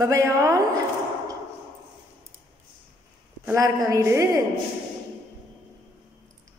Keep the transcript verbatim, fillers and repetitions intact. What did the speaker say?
Bye all. நல்லா இருக்கா வீடு?